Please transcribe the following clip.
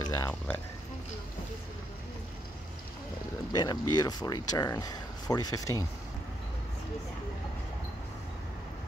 Was out, but it's been a beautiful return. 40-15.